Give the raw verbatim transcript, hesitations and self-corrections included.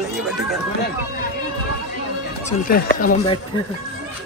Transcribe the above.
ये बैठे चलते हैं, अब हम बैठते हैं।